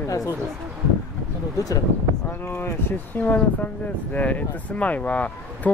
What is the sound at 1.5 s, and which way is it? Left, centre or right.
Speech, left.